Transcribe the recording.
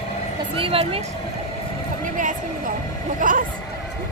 तस्वीर वर्मिश अपनी अपनी आइसक्रीम दिखाओ। वकास।